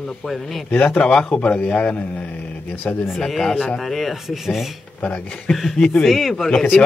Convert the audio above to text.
Puede venir. ¿Le das trabajo para que hagan, que ensayen en la casa? La tarea, sí. Para que Sí, porque los que se